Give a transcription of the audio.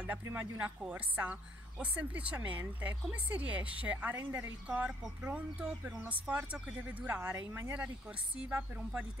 Prima di una corsa? O semplicemente come si riesce a rendere il corpo pronto per uno sforzo che deve durare in maniera ricorsiva per un po' di